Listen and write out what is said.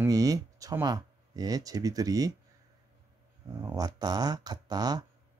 처마의 제비들이 왔다 갔다.